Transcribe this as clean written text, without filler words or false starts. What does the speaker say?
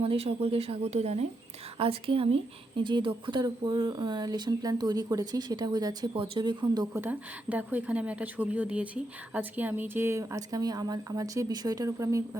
তোমাদের সকলকে স্বাগত জানাই। আজকে আমি যে দক্ষতার উপর লেসন প্ল্যান তৈরি করেছি সেটা হয়ে যাচ্ছে পর্যবেক্ষণ দক্ষতা। দেখো, এখানে আমি একটা ছবিও দিয়েছি। আজকে আমি আমার যে বিষয়টার উপর আমি